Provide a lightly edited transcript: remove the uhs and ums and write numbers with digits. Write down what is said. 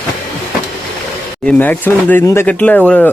இது மேக்ஸிமம் இந்த கட்டில் ஒரு